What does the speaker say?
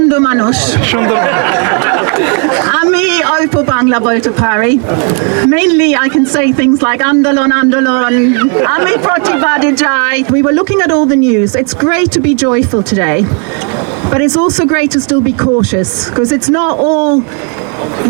মানুষ। সুন্দর। আমি অল্প বাংলা বলতে পারি। Mainly I can say things like আন্দোলন, আন্দোলন, আমি প্রতিবাদে যাই। We were looking at all the news. It's great to be joyful today, but it's also great to still be cautious because it's not all.